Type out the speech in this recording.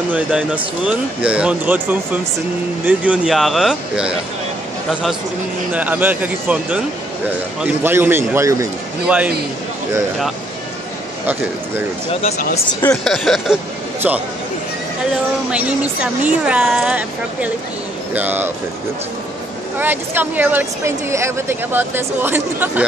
Neue Dinosaur, 115 Millionen Jahre. Das hast du in Amerika gefunden. Ja. In Wyoming, Wyoming. In Wyoming. Ja. Okay, sehr gut. Ja, das alles. Ciao. Hello, my name is Amira. I'm from Philippines. Ja, okay, gut. Alright, just come here. We'll explain to you everything about this one. Ja.